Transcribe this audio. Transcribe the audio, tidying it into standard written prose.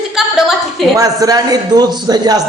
कापड वाटते. मसराणी दूध सुद्धा जास्त.